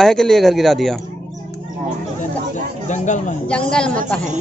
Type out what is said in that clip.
काहे के लिए घर गिरा दिया? जंगल में। जंगल में कहे।